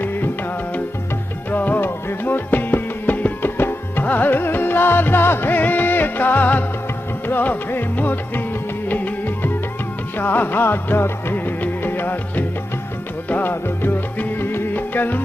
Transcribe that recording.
তার রহমতি, আল্লাহ রাহে তার রহমতি, শাহাদাতে আছে খোদার জ্যোতি।